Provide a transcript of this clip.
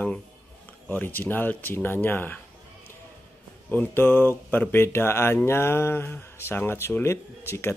original Cinanya. Untuk perbedaannya sangat sulit jika